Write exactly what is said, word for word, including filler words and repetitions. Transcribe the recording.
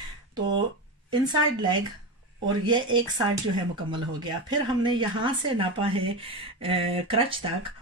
तो inside leg और ये एक साइड जो है मुकम्मल हो गया। फिर हमने यहाँ से नापा है क्रच तक।